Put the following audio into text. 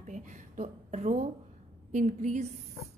पे। तो रो इंक्रीज।